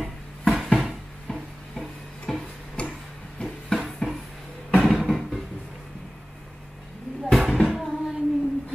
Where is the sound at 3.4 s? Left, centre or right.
Centre.